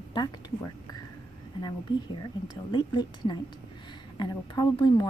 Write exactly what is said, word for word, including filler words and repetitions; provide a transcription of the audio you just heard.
Back to work, and I will be here until late, late tonight, and I will probably more.